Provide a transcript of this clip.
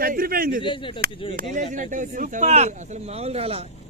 అదిరిపోయింది. సూపర్. అసలు మామూలు రాలా.